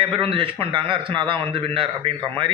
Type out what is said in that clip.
பேர் வந்து ஜட்ஜ் பண்ணிட்டாங்க, அர்ச்சனா தான் வந்து வின்னர் அப்படின்ற மாதிரி.